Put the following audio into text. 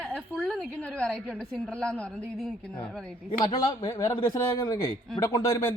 Full നിൽക്കുന്ന ഒരു variety ഉണ്ട്, സിൻഡ്രല്ല എന്ന് പറയുന്നത്. ഇതിൽ നിൽക്കുന്ന വെറൈറ്റി. ഈ മറ്റുള്ള വേറെ വിദേശ രാജ്യങ്ങളിലൊക്കെ ഇവിടെ കൊണ്ടുവരുമ്പോ.